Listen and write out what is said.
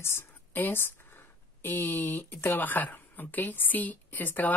Es trabajar, ¿ok? Sí, es trabajar.